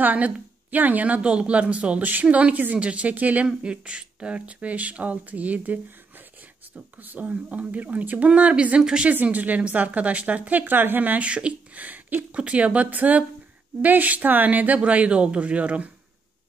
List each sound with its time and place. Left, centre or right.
0.0 s a woman's voice: right
3.4 s a woman's voice: right
11.2 s speech: right
12.4 s speech: right